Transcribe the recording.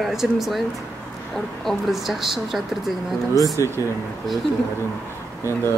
Жүрміз ғой енді. Образ жақсы шығып жатыр деген ойдамыз. Өте керемет, өте, әрине. Енді.